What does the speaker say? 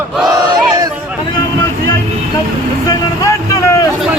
ఎస్ఐలను వెంటనే.